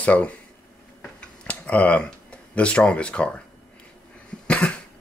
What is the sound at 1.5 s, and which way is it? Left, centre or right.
Speech, left.